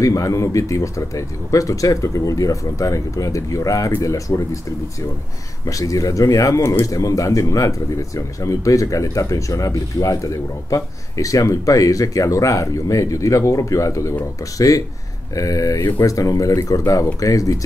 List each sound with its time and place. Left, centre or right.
0.0 s speech: left
5.7 s speech: left
15.3 s speech: left